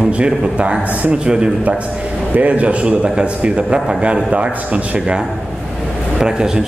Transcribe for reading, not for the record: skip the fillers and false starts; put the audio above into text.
Um dinheiro para o táxi, se não tiver dinheiro para o táxi, pede ajuda da Casa Espírita para pagar o táxi quando chegar, para que a gente